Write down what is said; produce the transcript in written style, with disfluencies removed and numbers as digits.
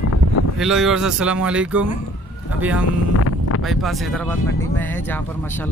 Hello viewers, अस्सलाम वालेकुम। अभी हम बाईपास हैदराबाद मंडी में है, जहाँ पर माशाअल्लाह।